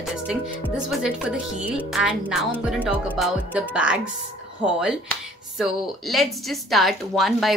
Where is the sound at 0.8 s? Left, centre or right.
Centre.